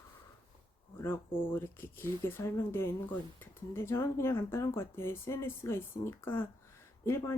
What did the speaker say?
라고 이렇게 길게 설명되어 있는 것 같은데 저는 그냥 간단한 것 같아요. SNS가 있으니까 일반.